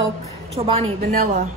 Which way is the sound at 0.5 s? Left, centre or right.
Centre.